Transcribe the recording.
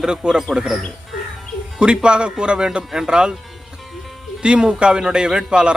கூறப்படுகிறது. குறிப்பாக கூற வேண்டும் என்றால் திமுகவினுடைய வேட்பாளர்.